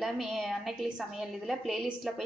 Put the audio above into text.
அன்னக்கிளி சமையல் இதில் ப்ளேலிஸ்ட்டில் போய்.